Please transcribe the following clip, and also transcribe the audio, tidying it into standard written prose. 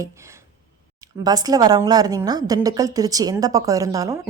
பஸ்ஸில் வரவங்களா இருந்தீங்கன்னா திண்டுக்கல், திருச்சி எந்த பக்கம் இருந்தாலும்.